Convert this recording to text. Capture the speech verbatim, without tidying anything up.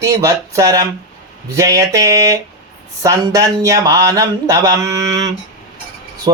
வத்சரம் விஜயதே சந்தன்யமானம் நவம்.